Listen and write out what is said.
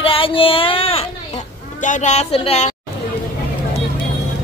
Ra nha. Cho ra xin ra.